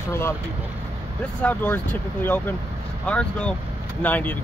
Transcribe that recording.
For a lot of people. This is how doors typically open. Ours go 90 degrees.